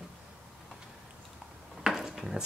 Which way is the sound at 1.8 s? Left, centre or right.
Centre.